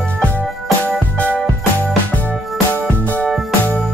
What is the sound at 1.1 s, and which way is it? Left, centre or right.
Music, centre.